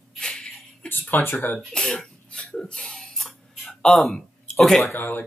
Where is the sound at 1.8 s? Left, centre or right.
Centre.